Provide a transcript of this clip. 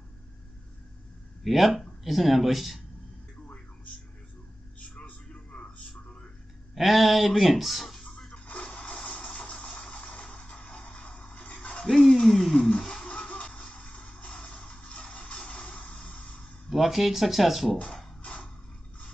Yep, it's an ambush. And it begins. Whee! Blockade successful.